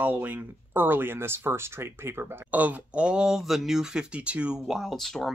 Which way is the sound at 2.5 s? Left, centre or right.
Right.